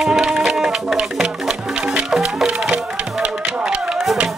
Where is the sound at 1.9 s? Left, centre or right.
Centre.